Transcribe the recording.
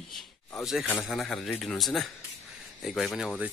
अब चाहिँ खानासाना खाएर रेडी हुनुहुन्छ होइन, एक भाइ पनि आउँदै।